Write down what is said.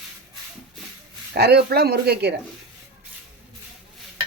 கருவேப்பிலை, முருங்கைக்கீரை.